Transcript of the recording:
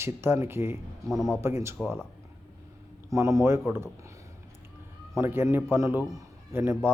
చిత్తానికి మనం అప్పగించుకోవాలి. మనం మోయకూడదు. మనకి ఎన్ని పనులు, ఎన్ని.